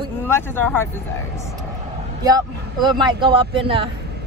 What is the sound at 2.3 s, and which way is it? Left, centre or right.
A man's voice, centre.